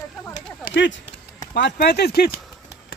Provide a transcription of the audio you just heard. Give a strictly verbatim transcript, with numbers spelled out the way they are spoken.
खींच पाँच पैंतीस खींच।